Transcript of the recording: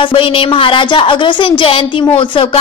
मुंबई ने महाराजा अग्रसेन जयंती महोत्सव का।